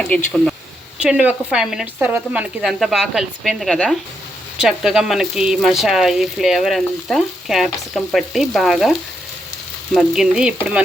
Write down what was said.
మగ్గించుకుందాం. చూడండి, ఒక 5 మినిట్స్ తర్వాత మనకి ఇదంతా బాగా కలిసిపోయింది కదా. చక్కగా మనకి ఈ ఫ్లేవర్ అంతా క్యాప్సికమ్ పట్టి బాగా మగ్గింది. ఇప్పుడు మనం